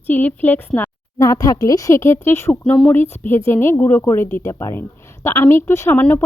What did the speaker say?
Chilli flakes না থাকলে সেক্ষেত্রে শুকনো মরিচ ভেজে নিয়ে গুঁড়ো করে দিতে পারেন। তো আমি একটু সামান্য।